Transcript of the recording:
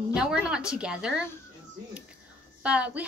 No, we're not together, but we